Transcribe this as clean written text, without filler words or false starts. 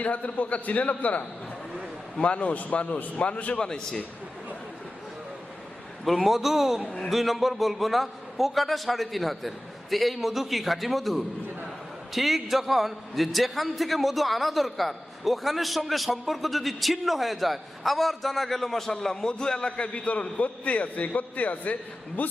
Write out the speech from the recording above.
হাতের পোকা চিনেন আপনারা? মানুষ মানুষ মানুষে বানাইছে। মধু 2 নম্বর বলবো না, পোকাটা 3.5 হাতের। তো এই মধু কি খাঁটি মধু? ঠিক যখন যে যেখান থেকে মধু আনা দরকার ওখানের সঙ্গে সম্পর্ক যদি ছিন্ন হয়ে যায়, আবার জানা গেল মাশাআল্লাহ মধু এলাকায় বিতরণ করতে আছে করতে আছে।